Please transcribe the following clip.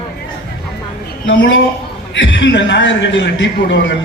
நம்மளும் இந்த நாயர் கடையில் டீ போடுவாங்க.